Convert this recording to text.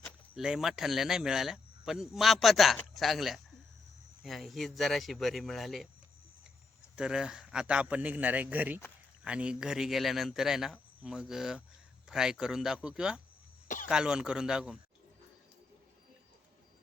लय मठणल्या नाही मिळाल्या, पण मापाता चांगल्या. हीच जराशी बरी मिळाली. तर आता आपण निघणार आहे घरी आणि घरी गेल्यानंतर आहे ना मग फ्राय करून दाखवू किंवा कालवण करून दाखवू.